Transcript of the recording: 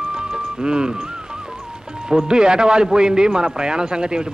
పొద్దు ఏటవాలిపోయింది, మన ప్రయాణం సంగతి ఏమిటి?